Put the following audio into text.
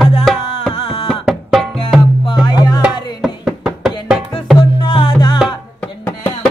எங்க அப்பா யாருன்னு எனக்கு சொன்னாதான் என்ன.